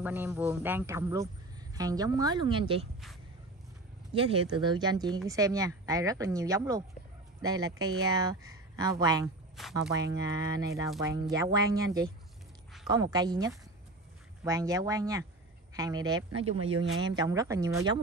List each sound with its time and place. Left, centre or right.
0.0 s a man's voice: centre
4.1 s a man's voice: centre
9.6 s speech: centre
10.1 s a man's voice: centre
16.7 s speech: right
17.0 s a man's voice: centre